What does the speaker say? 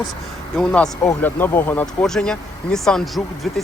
І у нас огляд нового надходження Nissan Juke.